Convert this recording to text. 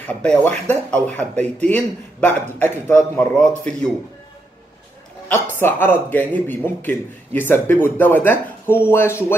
حبايه واحدة أو حبايتين بعد الأكل 3 مرات في اليوم. أقصى عرض جانبي ممكن يسببه الدواء ده هو شوية.